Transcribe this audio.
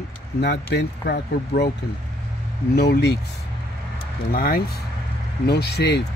Not bent, cracked, or broken. No leaks. The lines, no shave.